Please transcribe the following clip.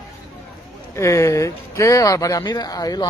Qué barbaridad, miren ahí los